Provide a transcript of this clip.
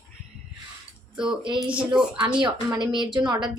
তো এই হলো আমি মানে মেয়ের জন্য অর্ডার।